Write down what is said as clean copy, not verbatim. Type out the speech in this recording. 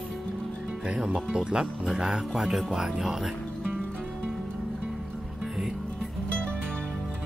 Đấy, nó mọc tốt lắm, nó ra qua trời quả nhỏ này. Đấy.